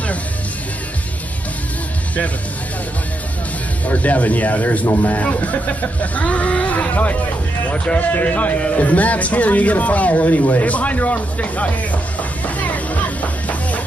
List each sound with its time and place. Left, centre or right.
3.8 s speech: left
8.1 s speech: left